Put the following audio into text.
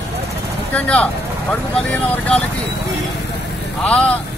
ముఖ్యంగా బడుగు బలహీన వర్గాలకి ఆ